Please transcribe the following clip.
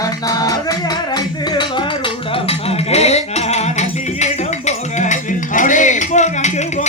5 வருடம் நான் அள்ளியிடம் போகவில்லை. இப்போ அங்கு.